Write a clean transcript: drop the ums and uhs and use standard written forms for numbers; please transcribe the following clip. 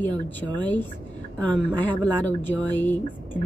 Of joys. I have a lot of joy in.